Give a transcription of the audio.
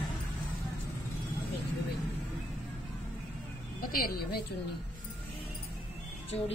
देखियो भाई, बतेरी है भाई चुन्नी चौड़ी।